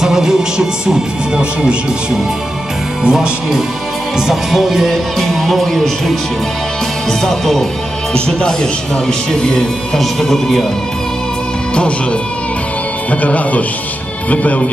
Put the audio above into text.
Za największy cud w naszym życiu. Właśnie za Twoje i moje życie. Za to, że dajesz nam siebie każdego dnia. Boże, jaka radość wypełnia.